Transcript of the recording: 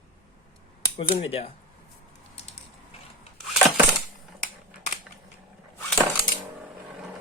Uzun video.